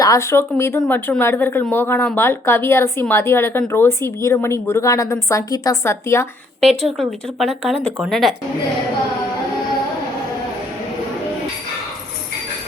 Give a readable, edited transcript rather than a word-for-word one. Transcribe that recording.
அசோக், மிதுன் மற்றும் நடுவர்கள் மோகனாம்பாள், கவியரசி, மதியழகன், ரோசி, வீரமணி, முருகானந்தம், சங்கீதா, சத்யா, பெற்றோர்கள் உள்ளிட்ட பலர் கலந்து கொண்டனர்.